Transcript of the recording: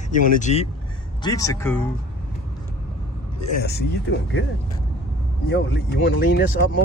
You want a Jeep? Jeeps are cool. Yeah, see, you're doing good. Yo, you want to lean this up more?